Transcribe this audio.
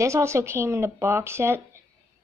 This also came in the box set.